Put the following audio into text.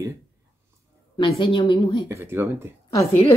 Me enseñó mi mujer. Efectivamente. Así.